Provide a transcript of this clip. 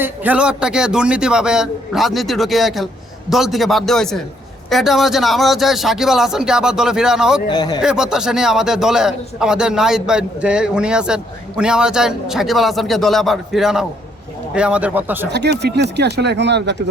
খেলোয়াড়টাকে দুর্নীতিভাবে রাজনীতি ঢুকিয়ে দল থেকে বাদ দেওয়া হয়েছে। এটা আমরা চাই না, আমরা চাই সাকিব আল হাসানকে আবার দলে ফিরে আনা হোক। এই প্রত্যাশা নিয়ে আমাদের দলে আমাদের নাহিদ ভাই যে উনি আছেন, উনি আমরা চাই সাকিব আল হাসানকে দলে আবার ফিরে আনা হোক, এই আমাদের প্রত্যাশা। সাকিবের ফিটনেস কি আসলে এখন আর জাতীয়?